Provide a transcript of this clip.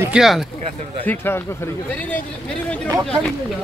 क्या हाल है? ठीक ठाक हो, खैरियत?